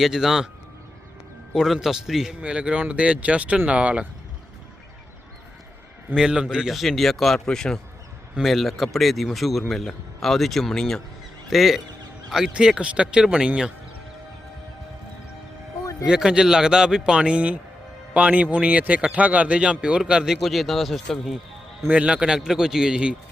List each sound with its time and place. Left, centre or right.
0.0 s speech: centre
1.5 s speech: centre
6.1 s speech: centre
6.7 s speech: centre
16.0 s a man's voice: centre
21.8 s speech: centre